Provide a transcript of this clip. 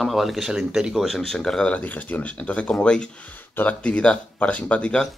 ¿Vale? Que es el entérico, que se encarga de las digestiones. Entonces, como veis, toda actividad parasimpática